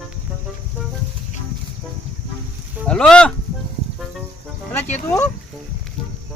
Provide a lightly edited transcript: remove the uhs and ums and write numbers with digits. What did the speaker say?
Hello, અલા ચેતુ.